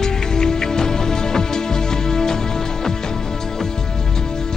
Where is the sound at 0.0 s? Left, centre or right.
Centre.